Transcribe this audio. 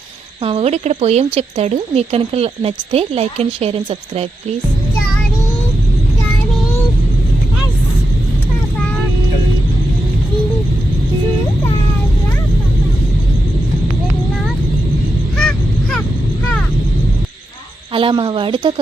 మా వాడు ఇక్కడ పోయం చెప్తాడు. మీకు కనుక నచ్చితే like and share and subscribe please. Johnny, Johnny, yes, Papa. Eating sugar, Papa. Not ha ha ha. అలా మా వాడితో.